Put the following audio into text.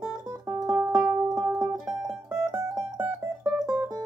(no speech)